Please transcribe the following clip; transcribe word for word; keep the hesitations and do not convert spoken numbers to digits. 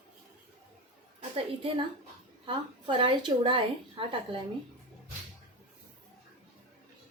आता इथे ना हा फराळी चिवडा आहे, हा टाकला आहे मी.